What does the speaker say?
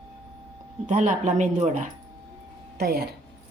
झाला आपला मेदूवडा तयार.